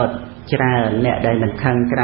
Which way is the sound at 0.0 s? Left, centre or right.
Centre.